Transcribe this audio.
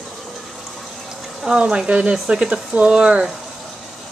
Oh my goodness, look at the floor.